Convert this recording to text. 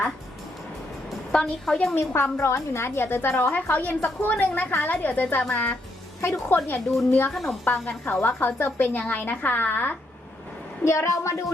ตอนนี้เขายังมีความร้อนอยู่นะ เดี๋ยวเจจะรอให้เขาเย็นสักครู่หนึ่งนะคะ แล้วเดี๋ยวเจจะมาให้ทุกคนเนี่ยดูเนื้อขนมปังกันค่ะว่าเขาจะเป็นยังไงนะคะ เดี๋ยวเรามาดู